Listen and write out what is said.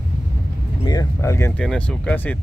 Mira, alguien tiene su casita.